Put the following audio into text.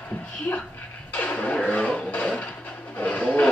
Throw your arrow. Oh.